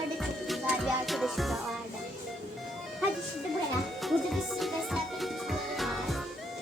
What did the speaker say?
Çok güzel bir arkadaşım da vardı. Hadi şimdi buraya. Burada bir sürü beslenme kutuları var.